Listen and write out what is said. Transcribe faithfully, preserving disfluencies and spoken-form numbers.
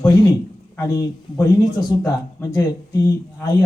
बहिणी आणि बहिणीचं सुद्धा म्हणजे ती आई.